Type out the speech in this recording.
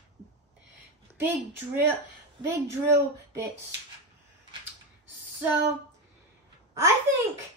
Big drill bits. So I think.